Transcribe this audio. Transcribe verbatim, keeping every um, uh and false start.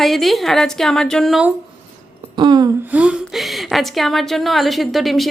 খাইয়ে দিই। আর আজকে আমার জন্যও আজকে আমার জন্য আলু সিদ্ধ, ডিম সিদ্ধ।